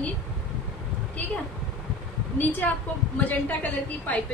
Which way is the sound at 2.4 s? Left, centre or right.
Left.